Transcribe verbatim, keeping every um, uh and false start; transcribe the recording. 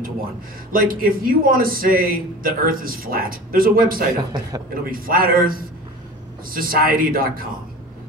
To one. Like, if you want to say the Earth is flat, there's a website out there. It'll be flat earth society dot com.